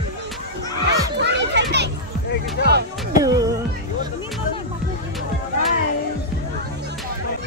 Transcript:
Hey, good job.